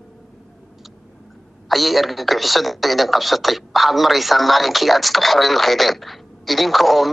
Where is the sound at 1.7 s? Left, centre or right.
Centre.